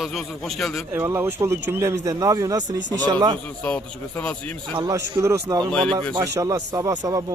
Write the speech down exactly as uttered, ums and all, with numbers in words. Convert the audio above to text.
Razı olsun. Hoş geldin. Eyvallah, hoş bulduk cümlemizden. Ne yapıyorsun? Nasılsın? İyisin inşallah. Allah razı olsun. Sağ ol. Teşekkür ederim. Sen nasılsın? İyi misin? Allah şükürler olsun abim. Allah iyilik Vallahi versin. maşallah sabah sabah.